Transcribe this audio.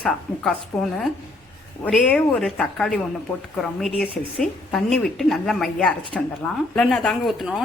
3/4 spoon. ஒரே ஒரு தக்காளி ஒன்று போட்டுக்கிறோம், மீடியம் சைஸு. தண்ணி விட்டு நல்லா மையாக அரைச்சிட்டு வந்துடலாம். இல்லைன்னா தாங்க ஊற்றணும்.